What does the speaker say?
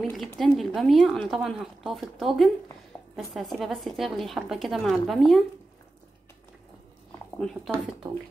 جميل جدا للباميه. أنا طبعا هحطها في الطاجن، بس هسيبها بس تغلي حبه كده مع الباميه ونحطها في الطاجن.